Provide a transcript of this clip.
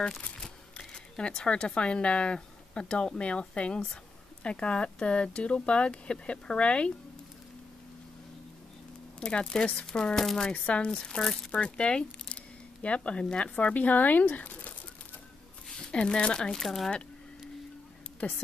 And it's hard to find adult male things. I got the Doodlebug Hip Hip Hooray. I got this for my son's first birthday. Yep, I'm that far behind. And then I got the